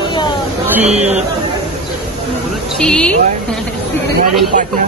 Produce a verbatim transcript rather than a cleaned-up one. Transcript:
She. Model partner.